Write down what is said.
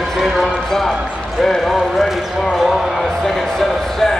Tanner on top. Red already far along on a second set of stacks.